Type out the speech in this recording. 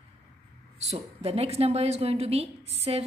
So the next number is going to be 7.